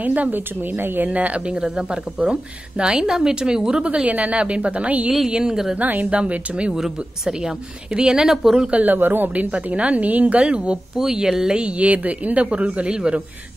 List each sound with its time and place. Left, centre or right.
0.0 s a woman's voice: right
1.0 s a woman's voice: right; by 3.8 s centre
3.8 s speech: right
5.3 s a woman's voice: centre
5.8 s a woman's voice: right
8.8 s a woman's voice: right
11.0 s speech: centre